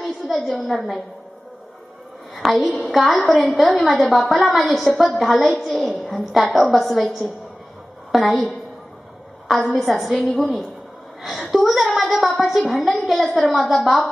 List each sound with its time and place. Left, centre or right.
0.4 s a woman's voice: centre
2.3 s a woman's voice: centre
9.5 s a woman's voice: centre